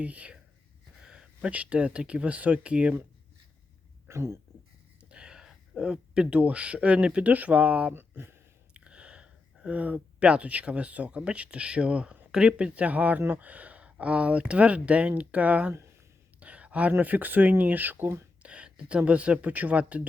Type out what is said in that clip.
Бачите, такі високі не підошва, а п'яточка висока. Бачите, що кріпиться гарно, тверденька, гарно фіксує ніжку. Дитина буде себе почувати.